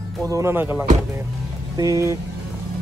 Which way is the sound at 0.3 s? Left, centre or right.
Centre.